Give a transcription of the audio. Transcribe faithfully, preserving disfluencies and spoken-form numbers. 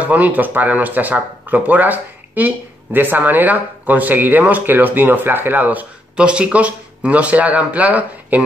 Bonitos para nuestras acroporas y de esa manera conseguiremos que los dinoflagelados tóxicos no se hagan plaga en